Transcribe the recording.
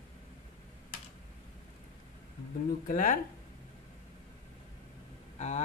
Blue colour.